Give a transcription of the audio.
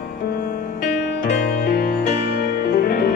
(no speech)